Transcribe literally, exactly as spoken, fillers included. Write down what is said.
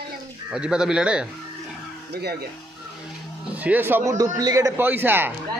ହଉ, ଯିବା ତ ବିଲାଡ଼େ। ସିଏ ସବୁ ଡୁପ୍ଲିକେଟ୍ ପଇସା।